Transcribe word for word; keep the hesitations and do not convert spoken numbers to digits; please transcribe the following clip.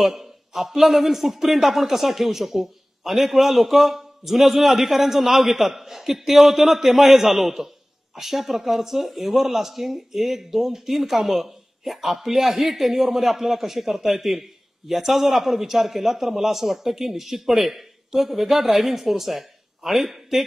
आपला नवीन फुटप्रिंट आपण कसा ठेवू शकू. अनेक वेळा लोक जुन्या जुन्या अधिकाऱ्यांचं नाव घेतात की ते होते ना तेव्हा हे झालं होतं. अशा प्रकारचं एव्हर लास्टिंग एक दोन तीन कामं हे आपल्याही टेन्युअरमध्ये आपल्याला कसे करता येतील याचा जर आपण विचार केला तर मला असं वाटतं की निश्चितपणे तो एक वेगळा ड्रायव्हिंग फोर्स आहे आणि ते.